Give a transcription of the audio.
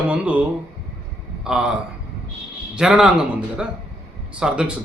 ముందు ఆ జననాంగం ఉంది కదా, సో అర్థం.